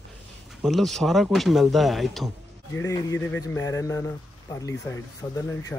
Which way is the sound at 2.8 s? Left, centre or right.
Centre.